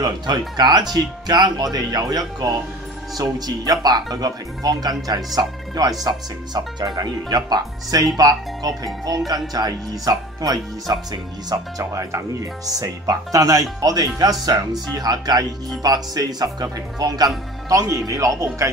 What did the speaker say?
類推。假設而家我哋有一個數字100，佢個平方根就係10，因為10乘10就係等於100。400個平方根就係20，因為20乘20就係等於400。但係我哋而家嘗試下計240個平方根，當然你攞部計。